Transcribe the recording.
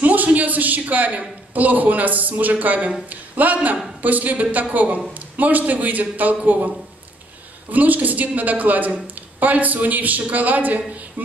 Муж у нее со щеками, плохо у нас с мужиками. Ладно, пусть любит такого, может и выйдет толково. Внучка сидит на докладе, пальцы у ней в шоколаде.